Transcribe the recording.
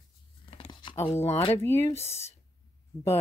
A lot of use, but